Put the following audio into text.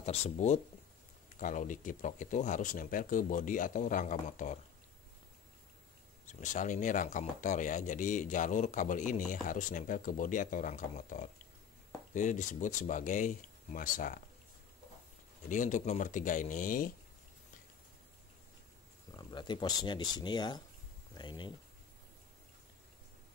Tersebut kalau di kiprok itu harus nempel ke bodi atau rangka motor. Misal ini rangka motor ya, jadi jalur kabel ini harus nempel ke bodi atau rangka motor. Itu disebut sebagai massa. Jadi untuk nomor 3 ini, nah berarti posisinya di sini ya. Nah ini.